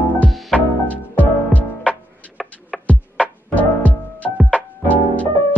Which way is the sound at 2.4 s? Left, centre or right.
Centre.